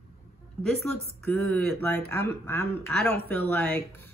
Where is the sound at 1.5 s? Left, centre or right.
Centre.